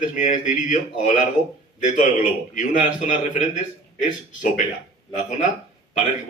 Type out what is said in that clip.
Minerales de iridio a lo largo de todo el globo. Y una de las zonas referentes es Sopela, la zona para el que